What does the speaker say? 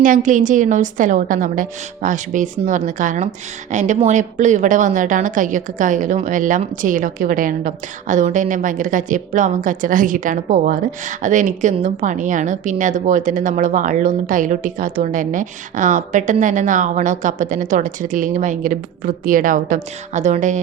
ഞാൻ ക്ലീൻ ചെയ്യുന്ന ഒരു സ്ഥലമായിട്ടാണ് നമ്മുടെ വാഷ് ബേസ് എന്ന് പറയുന്നത്. കാരണം എന്റെ മോൻ എപ്പോഴും ഇവിടെ വന്നിട്ടാണ് കൈയൊക്കെ കഴുകലും എല്ലാം ചെയ്യലൊക്കെ ഇവിടെയാണ് കേട്ടോ. അതുകൊണ്ട് തന്നെ ഭയങ്കര എപ്പോഴും അവൻ കച്ചറാക്കിയിട്ടാണ് പോവാറ്. അതെനിക്കെന്നും പണിയാണ്. പിന്നെ അതുപോലെ തന്നെ നമ്മൾ വാളിലൊന്നും ടൈലൊട്ടിക്കാത്തതുകൊണ്ട് തന്നെ പെട്ടെന്ന് തന്നെ നാവണമൊക്കെ അപ്പം തന്നെ തുടച്ചെടുത്തില്ലെങ്കിൽ ഭയങ്കര വൃത്തികേടാവും കേട്ടോ. അതുകൊണ്ട് തന്നെ.